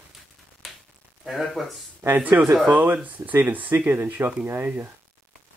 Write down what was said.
And that puts And tilts it forwards. It's even sicker than Shocking Asia.